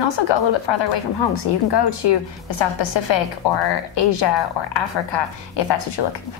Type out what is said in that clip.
Also go a little bit farther away from home. So you can go to the South Pacific or Asia or Africa if that's what you're looking for.